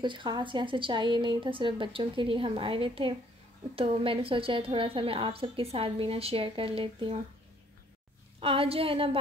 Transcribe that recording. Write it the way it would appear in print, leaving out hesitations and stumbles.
कुछ ख़ास यहाँ से चाहिए नहीं था, सिर्फ बच्चों के लिए हम आए हुए थे, तो मैंने सोचा है थोड़ा सा मैं आप सबके साथ भी ना शेयर कर लेती हूँ। आज जो है ना।